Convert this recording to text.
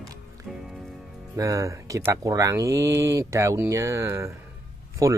Nah, kita kurangi daunnya full.